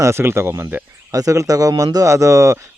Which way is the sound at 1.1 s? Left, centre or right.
Right.